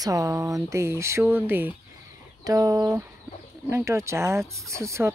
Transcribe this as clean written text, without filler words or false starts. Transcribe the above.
Sòn thì su thì cho nâng cho trả số.